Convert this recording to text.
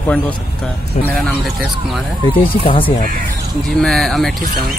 Point हो सकता है। मेरा नाम रितेश कुमार है। रितेश जी, कहाँ से हैं आप? जी, मैं अमेठी से हूँ।